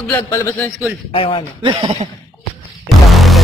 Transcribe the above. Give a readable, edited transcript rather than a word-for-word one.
Vlog, palabas ng school. Ay, ano.